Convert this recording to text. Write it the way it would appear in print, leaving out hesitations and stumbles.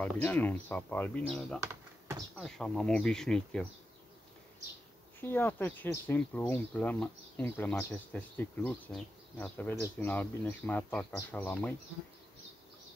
Albine, nu înțapă albinele, dar așa m-am obișnuit eu. Și iată ce simplu umplem aceste sticluțe. Iată, vedeți un albine și mai atacă așa la mâini.